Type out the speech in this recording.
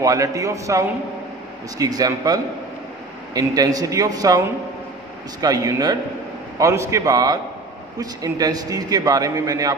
Quality of sound, उसकी example, intensity of sound, उसका unit, और उसके बाद कुछ इंटेंसिटीज के बारे में मैंने।